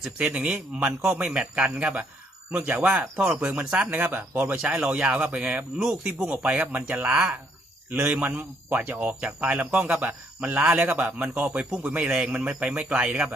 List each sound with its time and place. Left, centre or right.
0.3 s speech: right
5.7 s speech: centre
6.1 s speech: right
7.1 s speech: centre